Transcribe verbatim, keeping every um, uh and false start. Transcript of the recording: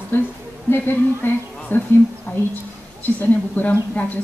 Astăzi ne permite să fim aici și să ne bucurăm de acest.